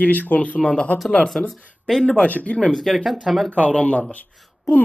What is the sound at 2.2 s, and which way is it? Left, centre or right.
Speech, left.